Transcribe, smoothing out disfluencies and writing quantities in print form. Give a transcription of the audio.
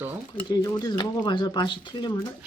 근데 이제 우리도 먹어봐서 맛이 틀리면.